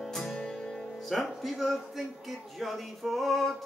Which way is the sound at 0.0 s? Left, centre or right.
Centre.